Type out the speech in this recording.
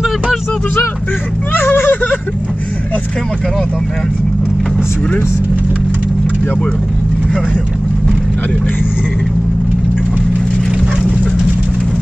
Най баш се душа. Аз кай макарона там не. Сигурен ли си? Я бой. Аре.